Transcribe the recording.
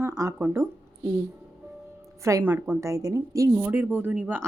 ಹಾಕ್ಕೊಂಡು ಫ್ರೈ ಮಾಡ್ಕೊತಾ ಇದ್ದೀನಿ. ಈಗ ನೋಡಿರ್ಬೋದು ನೀವು.